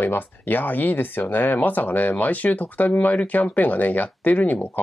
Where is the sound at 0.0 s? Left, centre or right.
Left.